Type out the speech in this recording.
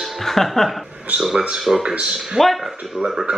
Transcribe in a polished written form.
So let's focus. What? After the leprechaun.